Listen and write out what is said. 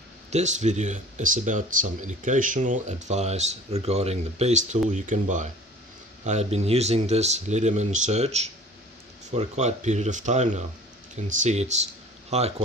This video is about some educational advice regarding the best tool you can buy. I have been using this Leatherman Surge for a quite period of time now. You can see it's high quality.